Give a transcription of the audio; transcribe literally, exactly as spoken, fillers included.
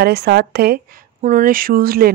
हमारे साथ थे, उन्होंने शूज़ लेने।